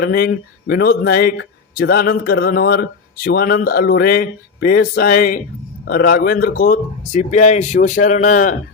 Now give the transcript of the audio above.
Vinod Naik, Chidanand Kardanavar, Shivanand Allure, PSI Raghavendra Khot, CPI Shivasharana.